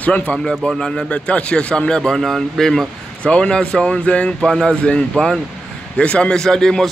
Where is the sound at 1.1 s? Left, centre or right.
Left; by 2.9 s centre.